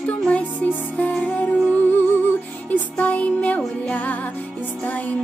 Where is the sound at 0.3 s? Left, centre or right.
Left.